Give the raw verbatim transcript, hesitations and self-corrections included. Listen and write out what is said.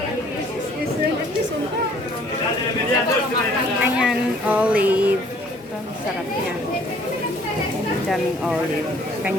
Ayan, olive. Ito, ang sarap niya. Ang daming olive. Kanya.